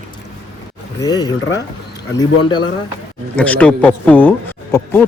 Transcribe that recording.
రే ఏంట్రా అన్నీ బాగుంటాయి ఎలారా. నెక్స్ట్ పప్పు. పప్పు.